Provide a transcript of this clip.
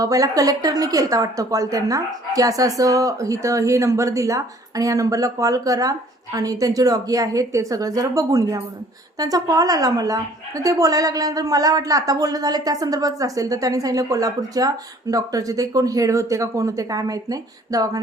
पहिला कलेक्टरने केलता वाटतं कॉल त्यांना की असं असं इथं हे नंबर दिला आणि या नंबरला कॉल करा आणि त्यांचे डॉगी आहेत ते सगळं जरा बघून घ्या म्हणून. त्यांचा कॉल आला मला. तर ते बोलायला लागल्यानंतर मला वाटलं आता बोलणं झालं त्या संदर्भातच असेल. तर त्यांनी सांगितलं कोल्हापूरच्या डॉक्टरचे ते कोण हेड होते का कोण होते काय माहीत नाही दवाखान्यात.